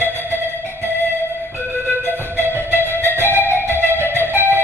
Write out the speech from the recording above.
(no speech)